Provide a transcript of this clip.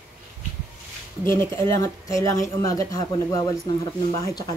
Di na kailangan umaga at hapon nagwawalis ng harap ng bahay tsaka.